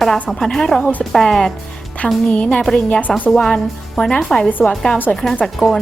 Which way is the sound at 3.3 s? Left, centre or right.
Centre.